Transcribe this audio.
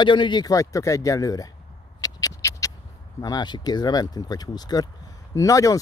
Nagyon ügyik vagytok egyenlőre. Már másik kézre mentünk, vagy 20 kört. Nagyon.